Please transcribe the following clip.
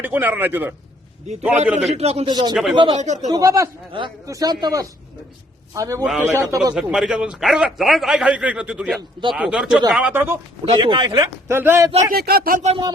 कोण येणार नाही तिथं. थोडा दिला तरी. टाकून त्याच्यावर. गप आहे. तू का बस, तू शांत बस, आम्ही बोलतो, शांत बस तू. झकमारीच्या काय रे, जा, जाय खाली इकडे इकडे ते तुझ्या जा तू, तू जा. आदर्श गावात राहतो कुठे जातो. एक ऐकल्या. चल जा, जा की का थांबताय?